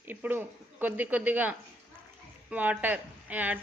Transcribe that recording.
ఇప్పుడు కొద్ది కొద్దిగా వాటర్ యాడ్.